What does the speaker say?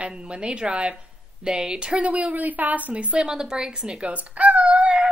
And when they drive, they turn the wheel really fast and they slam on the brakes and it goes.